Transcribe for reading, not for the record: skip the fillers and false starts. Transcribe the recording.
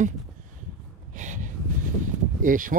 És